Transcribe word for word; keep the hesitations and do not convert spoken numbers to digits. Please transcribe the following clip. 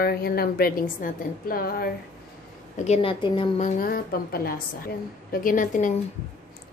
Yan lang breadings natin. Flour. Lagyan natin ng mga pampalasa. Yan. Lagyan natin ng